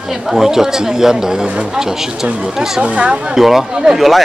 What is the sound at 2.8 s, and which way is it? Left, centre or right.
Speech, right.